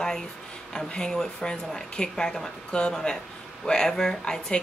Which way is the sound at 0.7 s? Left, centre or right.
Centre.